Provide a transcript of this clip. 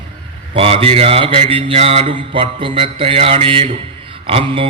പാതിരാ കഴിഞ്ഞാലും പട്ടുമെത്തയാണേലും അന്നു.